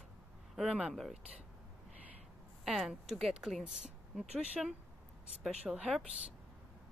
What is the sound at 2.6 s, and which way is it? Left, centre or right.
Speech, centre.